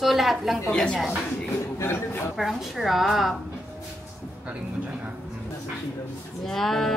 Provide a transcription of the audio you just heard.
So, lahat lang po ganyan. Parang sarap. Galing mo dyan, ha? Yeah.